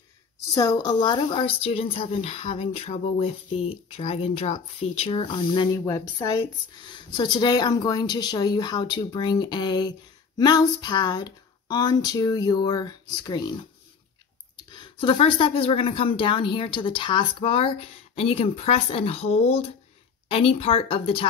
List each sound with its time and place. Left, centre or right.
0.6 s a woman's voice: centre
14.7 s a woman's voice: centre